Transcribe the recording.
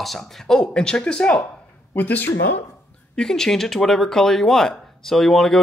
Awesome. Oh, and check this out. With this remote, you can change it to whatever color you want. So you want to go